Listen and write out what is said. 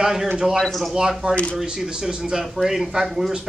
Down here in July for the block parties or you see the citizens at a parade. In fact, when we were